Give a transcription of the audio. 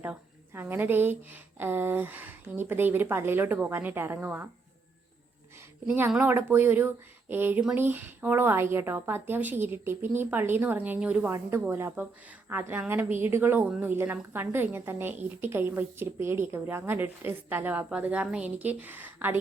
കേട്ടോ. അങ്ങനെ ദേ ഇനിയിപ്പോൾ ദേ ഇവർ പള്ളിയിലോട്ട് പോകാനായിട്ട് ഇറങ്ങുക. പിന്നെ ഞങ്ങളവിടെ പോയി ഒരു 7 മണിയോളം ആയി കേട്ടോ. അപ്പോൾ അത്യാവശ്യം ഇരുട്ടി. പിന്നെ ഈ പള്ളിയെന്ന് പറഞ്ഞു കഴിഞ്ഞാൽ ഒരു വണ്ട് പോലെ. അപ്പം അത് അങ്ങനെ വീടുകളോ ഒന്നുമില്ല. നമുക്ക് കണ്ടു കഴിഞ്ഞാൽ തന്നെ ഇരുട്ടി കഴിയുമ്പോൾ ഇച്ചിരി പേടിയൊക്കെ വരും. അങ്ങനെ ഒരു സ്ഥലമാണ്. അപ്പോൾ അത് കാരണം എനിക്ക് അധികം.